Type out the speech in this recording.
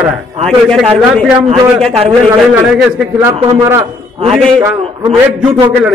रहा है। तो इसके खिलाफ भी हम जो लड़ाई लड़ेंगे, इसके खिलाफ तो हमारा आगे हम एकजुट होकर लड़ेंगे।